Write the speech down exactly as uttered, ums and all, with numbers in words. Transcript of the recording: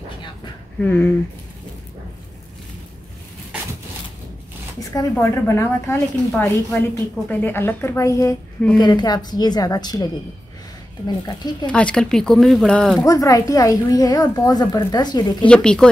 हम्म। इसका भी बॉर्डर बना हुआ था, लेकिन बारीक वाली पीको पहले अलग करवाई है। वो कह रहे थे आप ये ज़्यादा अच्छी लगेगी, तो मैंने कहा ठीक है। आजकल पीको में भी बड़ा बहुत वैरायटी आई हुई है और बहुत ज़बरदस्त। ये देखिए ये पीको।